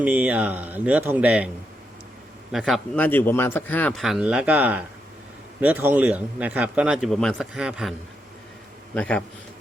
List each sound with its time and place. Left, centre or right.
0.0 s speech: centre
2.5 s a man's voice: centre
9.0 s a man's voice: centre